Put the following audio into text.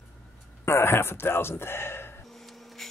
Half a thousandth.